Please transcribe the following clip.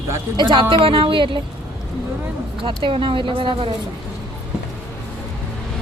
એ જાતે બનાવવું એટલે, જાતે બનાવવું એટલે બરાબર હોય.